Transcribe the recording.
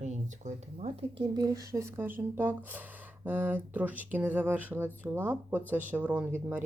Української тематики більше, скажімо так. Трошечки не завершила цю лапку. Це шеврон від Марії.